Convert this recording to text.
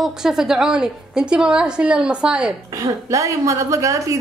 فدعوني، انت ما وراش الا المصايب. لا يما الابله قالت لي.